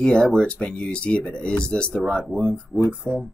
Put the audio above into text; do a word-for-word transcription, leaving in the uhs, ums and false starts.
Here, where it's been used here, but is this the right word, word form?